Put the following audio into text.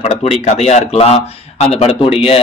படத்துடைய கதையா இருக்கலாம், அந்த படத்துடைய